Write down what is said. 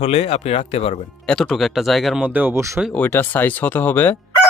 হলে আপনি রাখতে পারবেন। এতটুকু একটা জায়গার মধ্যে অবশ্যই ওইটা সাইজ হতে হবে।